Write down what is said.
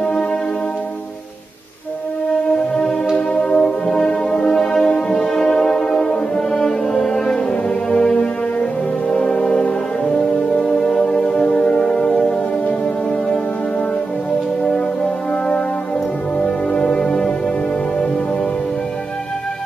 (no speech)